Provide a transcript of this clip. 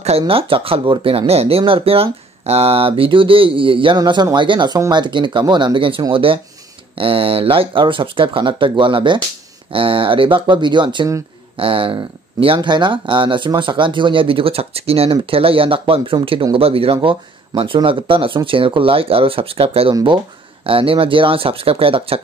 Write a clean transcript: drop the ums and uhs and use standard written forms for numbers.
Ka·emna jakkalbo ripengrang ne. Indakemna ripengrang, video-de ianonasan ong·aigen, na·song mai dake nikamo, namnikgenchim ong·ode like aro subscribe ka·na gita gualnabe. Re·bagipa video an·ching niangtaina, na·simang sakantikon ia video-ko chakchike niani mitela, ian dakgipa informative donggipa video-rangko man·sona gita na·song channel-ko like aro subscribe ka·e donbo. Indakemna jerang subscribe ka·e dakchak.